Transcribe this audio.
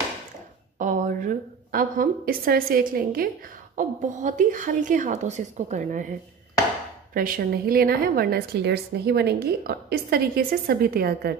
और अब हम इस तरह से एक लेंगे और बहुत ही हल्के हाथों से इसको करना है, प्रेशर नहीं लेना है वरना इसकी लेयर्स नहीं बनेंगी। और इस तरीके से सभी तैयार कर।